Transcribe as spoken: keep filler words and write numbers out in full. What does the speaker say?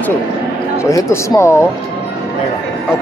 Too. So hit the small.